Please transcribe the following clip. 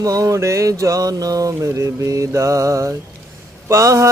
মোরে জনমের বিদায়। পাহাড়।